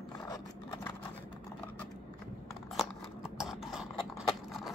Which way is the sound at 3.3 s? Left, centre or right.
Centre.